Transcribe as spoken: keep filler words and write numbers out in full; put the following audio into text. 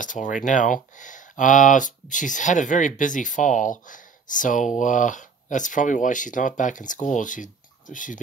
Festival right now. Uh, she's had a very busy fall, so uh, that's probably why she's not back in school. She's she's.